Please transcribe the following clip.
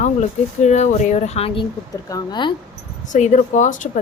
உங்களுக்கு கீழே ஒரே ஒரு ஹேங்கிங் கொடுத்துருக்காங்க. ஸோ இதோட காஸ்ட்.